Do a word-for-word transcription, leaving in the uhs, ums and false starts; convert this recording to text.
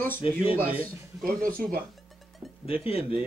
Y Defiende. Uvas. Konosuba. Defiende.